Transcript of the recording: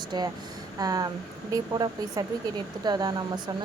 டே போடா, போய் சர்டிஃபிகேட் எடுத்துட்டு அதான் நம்ம சொன்ன.